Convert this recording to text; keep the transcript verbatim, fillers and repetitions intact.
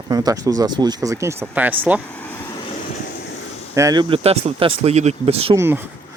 Пам'ятаєш, тут зараз вуличка закінчиться. Тесла. Я люблю Тесли, Тесли їдуть безшумно.